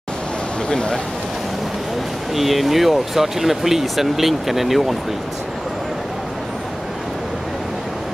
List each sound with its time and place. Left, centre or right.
0.7 s speech: centre
2.3 s speech: centre